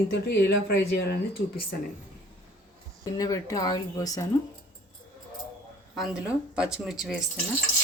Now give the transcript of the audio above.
దీంతో ఎలా ఫ్రై చేయాలని చూపిస్తాను నేను. గిన్నె పెట్టి ఆయిల్ పోసాను. అందులో పచ్చిమిర్చి వేస్తున్నా.